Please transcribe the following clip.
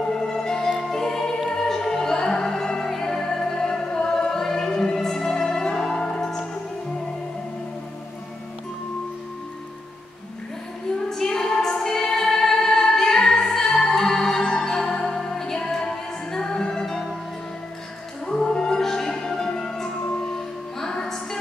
Переживая, помолиться о тебе. В раннем детстве беззаботно я не знала, как трудно жить. Мать.